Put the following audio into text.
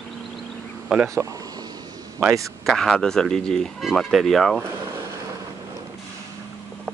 Olha só, mais carradas ali de material.